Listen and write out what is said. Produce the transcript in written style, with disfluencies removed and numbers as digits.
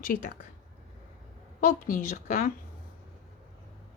Czyli tak, obniżka.